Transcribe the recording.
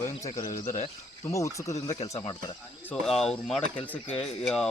ಸ್ವಯಂ ಸೇವಕರು ಇದ್ದರೆ ತುಂಬ ಉತ್ಸುಕದಿಂದ ಕೆಲಸ ಮಾಡ್ತಾರೆ. ಸೊ ಅವ್ರು ಮಾಡೋ ಕೆಲಸಕ್ಕೆ.